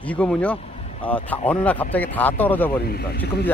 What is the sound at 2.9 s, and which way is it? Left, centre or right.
Speech, left.